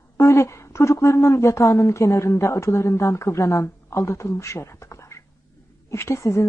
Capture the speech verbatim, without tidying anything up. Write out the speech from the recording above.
Böyle çocuklarının yatağının kenarında acılarından kıvranan aldatılmış yaratıklar. İşte sizin.